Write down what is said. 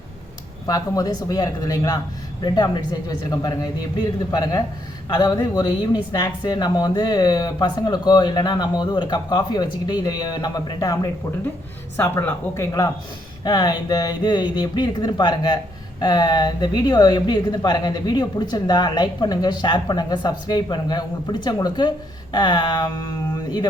பார்க்கும்போதே சுவையாக இருக்குது இல்லைங்களா? பிரெட் ஆம்லேட் செஞ்சு வச்சுருக்கேன் பாருங்கள். இது எப்படி இருக்குது பாருங்கள். அதாவது ஒரு ஈவினிங் ஸ்நாக்ஸு நம்ம வந்து பசங்களுக்கோ இல்லைனா நம்ம வந்து ஒரு கப் காஃபியை வச்சுக்கிட்டு இதை நம்ம பிரெட் ஆம்லேட் போட்டுட்டு சாப்பிடலாம். ஓகேங்களா? இது எப்படி இருக்குதுன்னு பாருங்கள். இந்த வீடியோ எப்படி இருக்குதுன்னு பாருங்கள். இந்த வீடியோ பிடிச்சிருந்தா லைக் பண்ணுங்கள், ஷேர் பண்ணுங்கள், சப்ஸ்கிரைப் பண்ணுங்கள். உங்களுக்கு பிடிச்சவங்களுக்கு இதை.